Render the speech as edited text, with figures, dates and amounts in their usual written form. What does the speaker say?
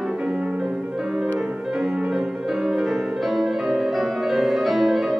(no speech)